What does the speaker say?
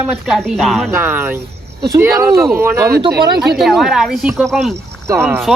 જ કાઢી. તાણ. તો શું કરવું? કરવું તો પડે ને ખેતરનું. તહેવાર આવી છે કોક આમ.